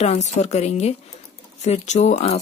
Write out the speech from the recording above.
Transfer करेंगे। फिर जो